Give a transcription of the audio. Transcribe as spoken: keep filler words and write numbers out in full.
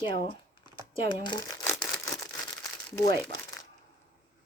จ่วแจ่วหยังบุ บวยบ่